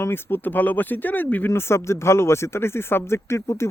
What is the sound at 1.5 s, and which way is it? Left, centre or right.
Speech, left.